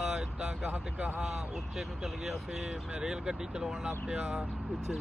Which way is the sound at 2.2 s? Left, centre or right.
Centre.